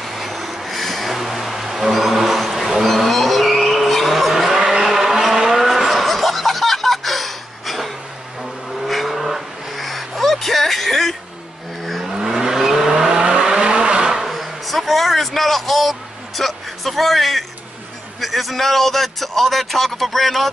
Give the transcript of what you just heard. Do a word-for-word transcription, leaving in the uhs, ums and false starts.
Okay. So Ferrari is not all. So Ferrari is not all that all that talk of a brand.